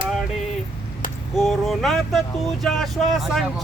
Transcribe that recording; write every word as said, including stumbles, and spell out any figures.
कोरोनात तुझ्या श्वासांची.